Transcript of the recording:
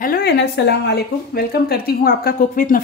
Hello and अस्सलाम वालेकुम, welcome करती हूँ आपका कुक विद।